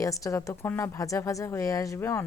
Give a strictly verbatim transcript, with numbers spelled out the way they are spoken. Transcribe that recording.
পেঁয়াজটা যতক্ষণ না ভাজা ভাজা হয়ে আসবে।